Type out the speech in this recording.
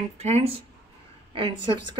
Friends and subscribe.